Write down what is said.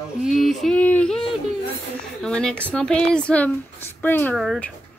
And my next stop is Spring Road.